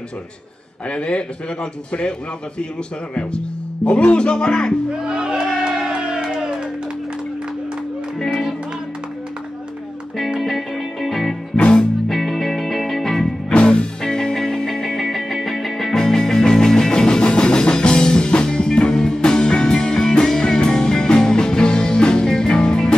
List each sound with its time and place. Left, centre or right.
0.8 s speech: left
3.2 s speech: left
5.0 s speech: right
5.6 s crowd: centre
10.4 s music: centre
13.5 s music: left